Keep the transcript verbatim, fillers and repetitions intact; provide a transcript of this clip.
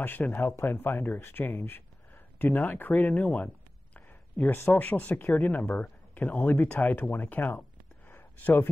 Washington Healthplanfinder Exchange, do not create a new one. Your social security number can only be tied to one account. So if